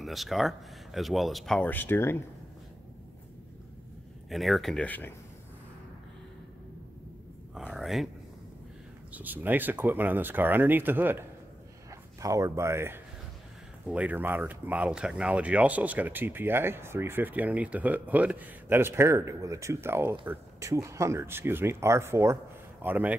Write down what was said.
This car, as well as power steering and air conditioning. All right, so some nice equipment on this car. Underneath the hood, powered by later model technology also. It's got a TPI 350 underneath the hood. That is paired with a 200, excuse me, R4 automatic.